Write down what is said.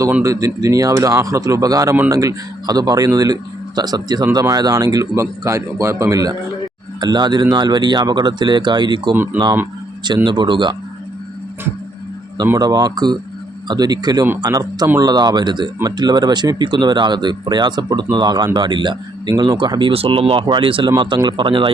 അതുകൊണ്ട് ദുനിയാവിലും ആഖിറത്തിലും ഉപകാരമുണ്ടെങ്കിൽ അത് പറയുന്നതിൽ സത്യസന്ധമായതാണെങ്കിൽ കുഴപ്പമില്ല. അല്ലാതിരുന്നാൽ വലിയ അപകടത്തിലേക്കായിരിക്കും നാം ചെന്നുപെടുക. നമ്മുടെ വാക്ക് അതൊരിക്കലും അനർത്ഥമുള്ളതാവരുത്, മറ്റുള്ളവരെ വിഷമിപ്പിക്കുന്നവരാകരുത്, പ്രയാസപ്പെടുത്തുന്നതാകാൻ പാടില്ല. നിങ്ങൾ നോക്കൂ, ഹബീബ് സല്ലല്ലാഹു അലൈഹി വസല്ലമ തങ്ങൾ പറഞ്ഞതായി.